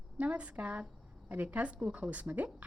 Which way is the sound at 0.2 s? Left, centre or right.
Right.